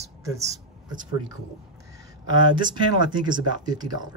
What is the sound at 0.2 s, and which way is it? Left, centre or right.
Speech, centre.